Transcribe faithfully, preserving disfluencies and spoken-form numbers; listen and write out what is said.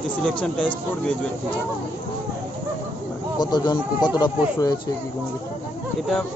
Selection test for graduate teacher. কতজন, কতটা post রয়েছে, কি কোনো কিছু? এটা।